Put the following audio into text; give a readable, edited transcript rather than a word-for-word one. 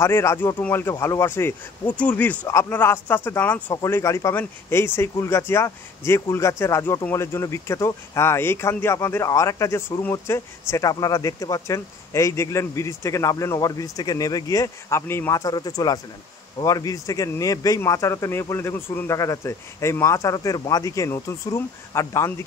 হারে রাজু অটোমোবাইলকে ভালোবাসে, প্রচুর ভিড়। আপনারা আস্তে আস্তে দাঁড়ান, সকলেই গাড়ি পাবেন। এই সেই কুলগাছিয়া, যে কুলগাছিয়া রাজু অটোমোবাইলের জন্য বিখ্যাত। হ্যাঁ, এইখান দিয়ে আপনাদের আর একটা যে শোরুম হচ্ছে সেটা আপনারা দেখতে পাচ্ছেন। এই দেখলেন ব্রিজ থেকে নামলেন, ওভার ব্রিজ থেকে নেমে গিয়ে আপনি এই মাছ আড়তে চলে আসলেন। ওভার ব্রিজ থেকে নেবেই মাছ আড়তে নেমে পড়লেন, দেখুন শোরুম দেখা যাচ্ছে। এই মাছ আড়তের বাঁ দিকে নতুন শোরুম আর ডান দিকে।